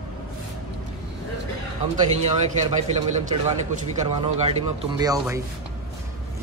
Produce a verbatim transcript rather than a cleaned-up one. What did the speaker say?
हम तो यहीं आए खैर भाई, फिल्म विलम चढ़वाने, कुछ भी करवाना हो गाड़ी में, अब तुम भी आओ भाई।